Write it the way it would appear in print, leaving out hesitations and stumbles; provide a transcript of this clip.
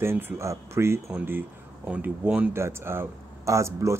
Tend to prey on the one that has blood.